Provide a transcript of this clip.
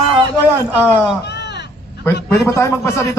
Ano yan? Pwede ba tayo magbasa dito?